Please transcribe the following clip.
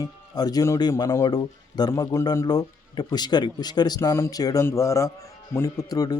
అర్జునుడి మనవడు ధర్మగుండంలో అంటే పుష్కరి స్నానం చేయడం ద్వారా మునిపుత్రుడు.